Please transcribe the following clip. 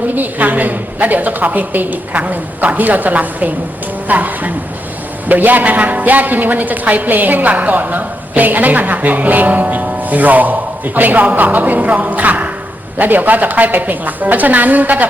ที่นี่อีกครั้งหนึ่งแล้วเดี๋ยวจะขอเพลงตีมอีกครั้งหนึ่งก่อนที่เราจะรันเพลง ค่ะ นั่นเดี๋ยวแยกนะคะ แยกทีนี้วันนี้จะใช้เพลง เพลงหลักก่อนเนาะ เพลงอันนั้นก่อนค่ะเพลง เพลงรองอีก เพลงรองก่อน เอาเพลงรอง ค่ะ แล้วเดี๋ยวก็จะค่อยไปเพลงหลัก เพราะฉะนั้นก็จะ